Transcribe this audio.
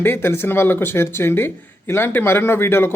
తెలిసిన వాళ్లకు షేర్ చేయండి. ఇలాంటి మరెన్నో వీడియోల.